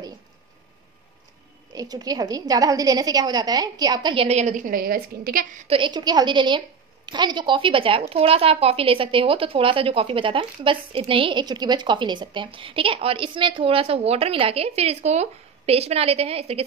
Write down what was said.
एक चुटकी हल्दी, ज़्यादा हल्दी लेने से क्या हो जाता है कि आपका येलो येलो दिखने लगेगा स्किन, ठीक है। तो एक चुटकी हल्दी ले लिए। एंड जो कॉफ़ी बचा है वो थोड़ा सा आप कॉफ़ी ले सकते हो, तो थोड़ा सा जो कॉफ़ी बचा था बस इतना ही, एक चुटकी बच कॉफ़ी ले सकते हैं, ठीक है। और इसमें थोड़ा सा वाटर मिला के फिर इसको पेस्ट बना लेते हैं इस तरीके।